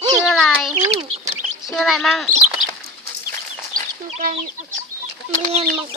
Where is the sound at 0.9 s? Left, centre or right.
Right.